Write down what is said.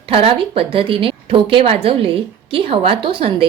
ठराविक पद्धतीने ठोके वाजवले की हवा तो संदेश.